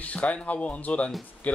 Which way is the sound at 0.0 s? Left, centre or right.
Left.